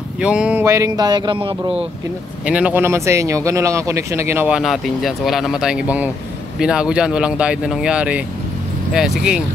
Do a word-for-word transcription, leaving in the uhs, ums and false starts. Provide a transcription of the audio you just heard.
Yung wiring diagram mga bro, inano ko naman sa inyo, gano'n lang ang connection na ginawa natin dyan. So wala naman tayong ibang binago dyan, walang diode na nangyari. Ayan, si King.